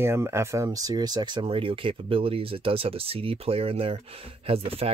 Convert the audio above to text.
AM, FM, Sirius XM radio capabilities. It does have a CD player in there, has the